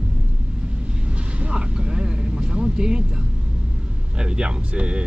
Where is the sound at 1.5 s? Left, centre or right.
Right.